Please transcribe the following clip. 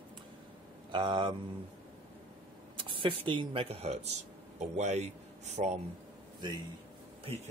15 megahertz away from the peak.